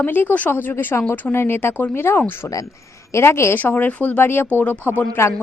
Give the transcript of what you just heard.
লীগ ও সহযোগী সংগঠনের নেতাকর্মীরা অংশ নেন। এর আগে শহরের ফুলবাড়িয়া পৌর ভবন প্রাঙ্গণে।